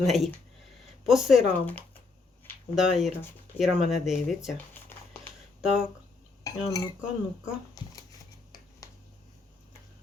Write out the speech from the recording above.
Неї. По сирам. Да, Іра. Іра мене дивиться. Так. А ну-ка, ну-ка.